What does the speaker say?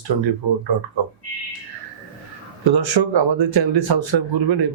24.com। তো দর্শক, আমাদের চ্যানেলটি সাবস্ক্রাইব করবেন।